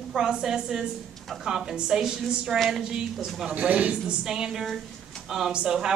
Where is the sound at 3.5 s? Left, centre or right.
Right.